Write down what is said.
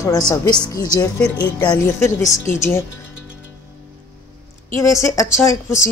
थोड़ा सा विस्क कीजिए, फिर एग डालिए, फिर विस्क कीजिए। ये वैसे अच्छा एक प्रोसीजर।